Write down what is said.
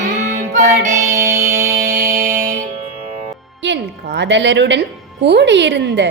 படை. என் காதலருடன் கூடியிருந்த.